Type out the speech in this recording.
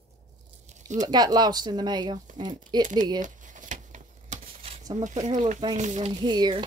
Got lost in the mail, and it did. So I'm going to put her little things in here.